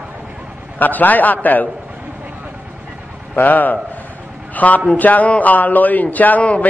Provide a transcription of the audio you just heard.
អត់ឆ្លើយអត់ទៅ បាទ ហត់អញ្ចឹង អស់លុយអញ្ចឹង។